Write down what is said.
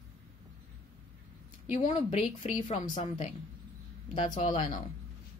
You want to break free from something. That's all I know.